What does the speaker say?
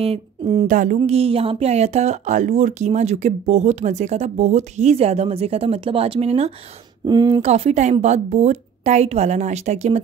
डालूँगी। यहाँ पे आया था आलू और कीमा, जो कि बहुत मज़े का था, बहुत ही ज़्यादा मज़े का था। मतलब आज मैंने ना काफ़ी टाइम बाद बहुत टाइट वाला नाश्ता किया।